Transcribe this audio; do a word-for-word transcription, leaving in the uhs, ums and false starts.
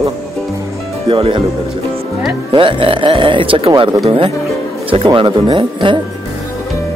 ये वाली हेलो कर चल। ए ए ए चक्क मारता तूने, चक्क मारना तूने।